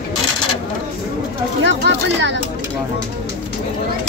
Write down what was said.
Yo'q, qobillar.